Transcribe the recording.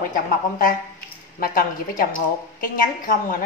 Trồng mọc không ta? Mà cần gì phải trồng hột, cái nhánh không mà nó.